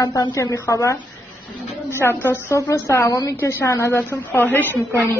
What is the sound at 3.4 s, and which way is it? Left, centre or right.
A woman's voice, left.